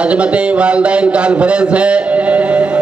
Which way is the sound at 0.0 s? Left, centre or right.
Centre.